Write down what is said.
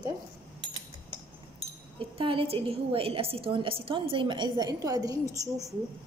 الثالث اللي هو الاسيتون. الاسيتون زي ما إذا أنتم قادرين تشوفوا.